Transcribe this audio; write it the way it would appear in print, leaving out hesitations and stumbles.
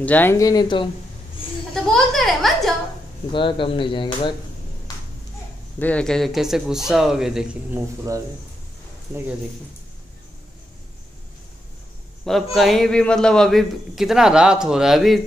जाएंगे नहीं तो। तो बोलते रहे मत जाओ। घर कब नहीं जाएंगे भाई। देखिए कैसे गुस्सा हो गए, देखिए मुंह फुला रहे, देखिए देखिए। मतलब कहीं भी, मतलब अभी कितना रात हो रहा है, अभी।